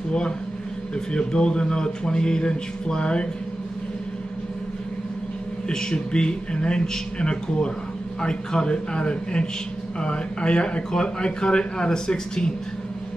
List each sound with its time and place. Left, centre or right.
1.1 s a man's voice: left
5.7 s a man's voice: centre